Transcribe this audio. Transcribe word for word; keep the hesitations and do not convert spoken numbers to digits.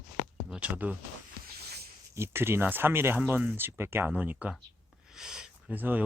뭐 저도 이틀이나 삼 일에 한 번씩 밖에 안 오니까. 그래서.